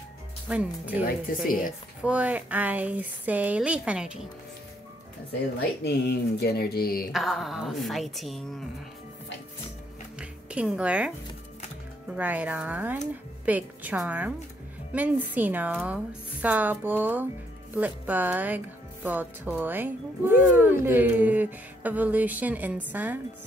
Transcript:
1, 2, like to see 3, 4. I say Leaf Energy. I say Lightning Energy. Ah, oh, fighting. Fight. Kingler. Right on. Big Charm. Minccino. Sobble. Blipbug. Baltoy. Wooloo. Evolution Incense.